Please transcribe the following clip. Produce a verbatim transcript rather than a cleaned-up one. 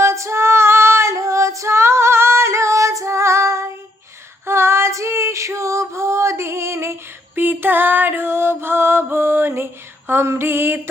চলো চলো যাই আজি শুভ দিনে পিতার ভবনে অমৃত।